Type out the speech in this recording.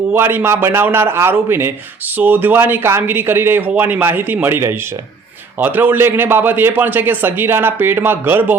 કુંવારીમાં બનાવનાર આરોપીને શોધવાની કામગીરી કરી રહી હોવાની માહિતી મળી રહી છે. અત્રે ઉલ્લેખનીય બાબત એ પણ છે કે સગીરાના પેટમાં ગર્ભ.